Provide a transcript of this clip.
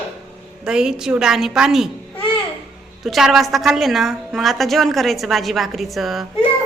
दही, चिवडा आणि पाणी. तू 4 वाजता खाल्ले ना, मग आता जेवण करायचं भाजी भाकरीचं.